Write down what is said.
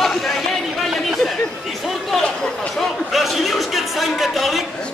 Creient i vaig a missa. I surto a la professó. Però si dius que ets sant catòlic.